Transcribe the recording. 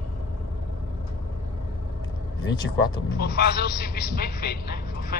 24 minutos. Vou fazer o serviço bem feito, né?